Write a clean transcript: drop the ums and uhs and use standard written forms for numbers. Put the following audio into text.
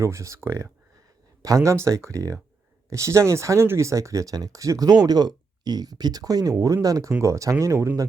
들어보셨을 거예요. 반감 사이클이에요. 시장의 4년 주기 사이클이었잖아요. 그동안 우리가 이 비트코인이 오른다는 근거, 작년에 오른다는